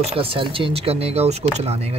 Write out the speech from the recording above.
उसका cell change करने का, उसको चलाने का।